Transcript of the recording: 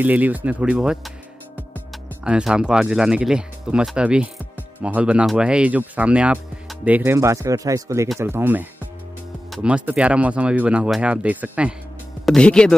ले ली उसने थोड़ी बहुत शाम को आग जलाने के लिए। तो मस्त अभी माहौल बना हुआ है। ये जो सामने आप देख रहे हैं बांस का गट्ठा, इसको लेके चलता हूँ मैं। तो मस्त प्यारा मौसम अभी बना हुआ है, आप देख सकते हैं। तो देखिए।